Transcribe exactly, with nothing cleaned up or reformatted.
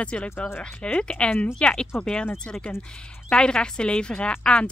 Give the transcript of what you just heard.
Natuurlijk wel heel erg leuk. En ja, ik probeer natuurlijk een bijdrage te leveren aan.